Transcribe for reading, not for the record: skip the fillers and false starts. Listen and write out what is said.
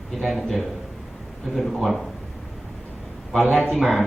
ที่ได้มาเจอ เพื่อนๆทุกคน วันแรกที่มา